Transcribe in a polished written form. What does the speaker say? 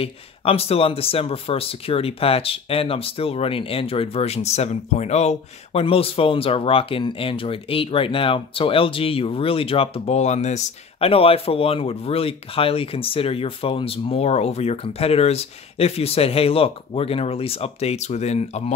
I'm still on December 1st security patch, and I'm still running Android version 7.0 when most phones are rocking Android 8 right now. So LG, you really dropped the ball on this. I know I, for one, would really highly consider your phones more over your competitors if you said, hey, look, we're going to release updates within a month.